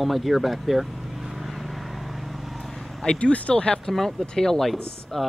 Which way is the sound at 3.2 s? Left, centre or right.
Left.